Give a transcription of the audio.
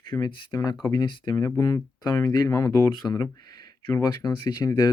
Hükümet sisteminden kabine sistemine. Bunun tam emin değilim ama doğru sanırım. Cumhurbaşkanı seçimini devlet